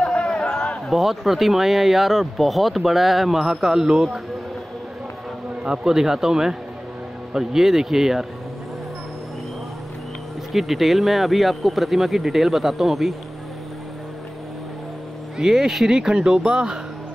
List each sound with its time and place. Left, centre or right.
0.0 s a sound: centre
0.8 s speech: centre
5.6 s speech: centre
10.5 s speech: centre
15.3 s speech: centre